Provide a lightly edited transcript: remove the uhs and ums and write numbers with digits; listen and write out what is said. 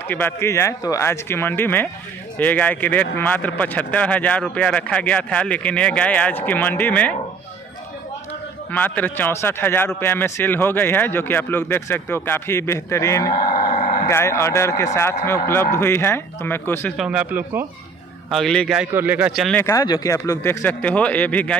की बात की जाए तो आज की मंडी में ये गाय के रेट मात्र 75,000 रुपया रखा गया था, लेकिन ये गाय आज की मंडी में मात्र 64,000 रुपया में सेल हो गई है, जो कि आप लोग देख सकते हो काफ़ी बेहतरीन गाय ऑर्डर के साथ में उपलब्ध हुई है। तो मैं कोशिश करूँगा आप लोग को अगली गाय को लेकर चलने का, जो कि आप लोग देख सकते हो ये भी गाय।